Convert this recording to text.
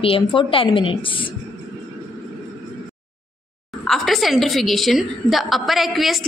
rpm for 10 minutes. After centrifugation, the upper aqueous